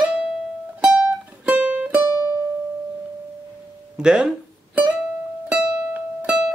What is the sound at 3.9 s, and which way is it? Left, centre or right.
Speech, centre.